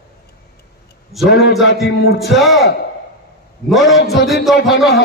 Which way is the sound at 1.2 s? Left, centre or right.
Left.